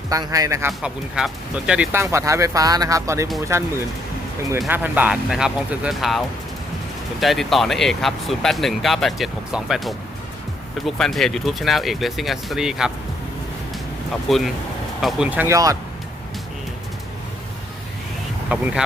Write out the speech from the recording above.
ตั้งให้นะครับ ขอบคุณครับ สนใจติดตั้งฝาท้ายไฟฟ้านะครับ ตอนนี้โปรโมชั่น15,000 บาทนะครับพร้อมเซ็นเซอร์เท้า สนใจติดต่อนายเอกครับ 0819876286 Facebook Fanpage YouTube Channel เอก Racing Accessory ครับ ขอบคุณ ขอบคุณช่างยอด ขอบคุณครับ